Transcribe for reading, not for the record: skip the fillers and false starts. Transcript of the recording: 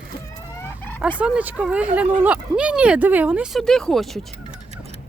А сонечко виглянуло. Ні, ні, диви, вони сюди хочуть.